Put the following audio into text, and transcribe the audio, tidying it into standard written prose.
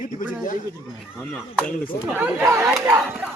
ஆமா.